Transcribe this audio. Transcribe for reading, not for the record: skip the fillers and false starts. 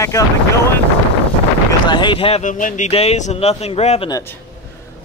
Back up and going, because I hate having windy days and nothing grabbing it.